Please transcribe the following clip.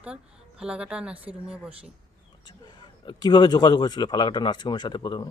ফালাকাটা নার্সিংহোমে বসে। কীভাবে যোগাযোগ হয়েছিল ফালাকাটা নার্সিংহোমের সাথে প্রথমে?